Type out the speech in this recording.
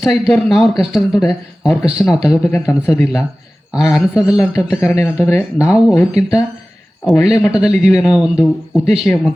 ಇದ್ದವ್ರು ನಾವು ಅವ್ರ ಕಷ್ಟ ಅಂತಂದರೆ ಅವ್ರ ಕಷ್ಟ ನಾವು ತಗೋಬೇಕಂತ ಅನ್ಸೋದಿಲ್ಲ. ಆ ಅನ್ಸೋದಿಲ್ಲ ಅಂತಂತ ಕಾರಣ ಏನಂತಂದರೆ, ನಾವು ಅವ್ರಿಗಿಂತ ಒಳ್ಳೆ ಮಟ್ಟದಲ್ಲಿ ಇದೀವಿ ಅನ್ನೋ ಒಂದು ಉದ್ದೇಶ.